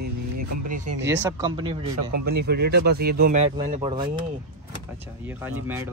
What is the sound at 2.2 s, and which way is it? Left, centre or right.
Speech, right.